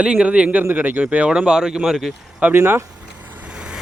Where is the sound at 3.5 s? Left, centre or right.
Centre.